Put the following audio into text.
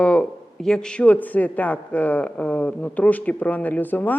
Якщо це так, ну, трошки проаналізувати,